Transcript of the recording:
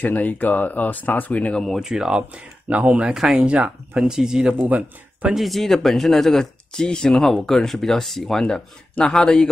前的一个Starscream 那个模具了啊。然后我们来看一下喷气机的部分，喷气机的本身的这个机型的话，我个人是比较喜欢的。那它的一个。